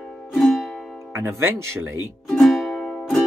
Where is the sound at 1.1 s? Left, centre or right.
Right.